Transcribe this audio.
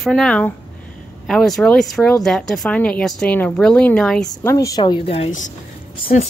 For now. I was really thrilled to find it yesterday in a really nice, let me show you guys. Since